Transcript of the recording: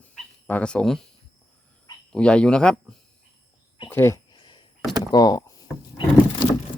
ปลากระสง ตัวใหญ่อยู่นะครับ โอเค แล้วก็